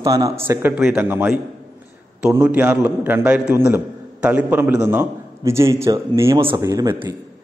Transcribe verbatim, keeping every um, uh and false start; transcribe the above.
സംസ്ഥാന സെക്രട്ടേറിയറ്റ് അംഗമായി. തൊണ്ണൂറ്റിയാറിലും രണ്ടായിരത്തി ഒന്നിലും തളിപ്പറമ്പിൽ നിന്ന് വിജയിച്ച് നിയമസഭയിലുമെത്തി.